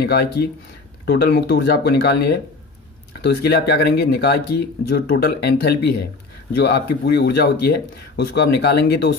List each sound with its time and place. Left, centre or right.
0.0 s speech: left